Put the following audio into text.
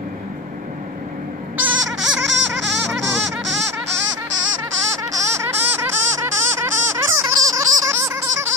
Kabur.